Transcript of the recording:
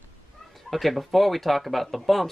Okay, before we talk about the bumps,